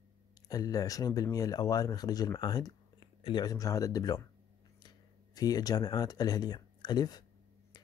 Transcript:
20% الأوائل من خريجي المعاهد اللي عندهم شهادة دبلوم في الجامعات الأهلية. ألف.